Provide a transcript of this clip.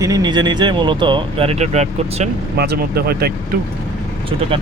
তিনি নিজে নিজে মূলত গাড়িটা ড্রাইভ করছেন, মাঝে মধ্যে হয়তো একটু ছোটোখাটো।